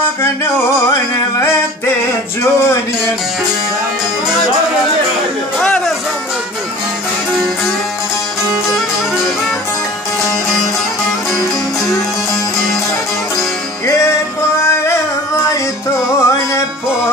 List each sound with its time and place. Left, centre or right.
0.2 s music: left
2.4 s a sound: left
5.6 s music: centre
13.8 s music: left